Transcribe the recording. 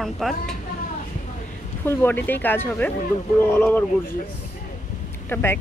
Front part, ফুল বডিতেই কাজ হবে, একদম পুরো all over gorgeous. এটা ব্যাক।